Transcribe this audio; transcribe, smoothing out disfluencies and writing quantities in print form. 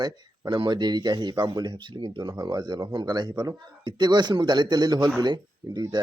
মানে মই দেৰিকৈ আহি পাম বুলি ভাবিছিলোঁ, কিন্তু নহয়, মই আজি অলপ সোনকালে আহি পালোঁ। এতিয়া কৈ আছিল মোক দালিত তেল দিলে হ'ল বুলি, কিন্তু এতিয়া।